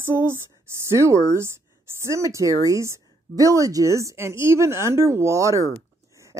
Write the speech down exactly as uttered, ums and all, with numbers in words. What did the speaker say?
Castles, sewers, cemeteries, villages, and even underwater.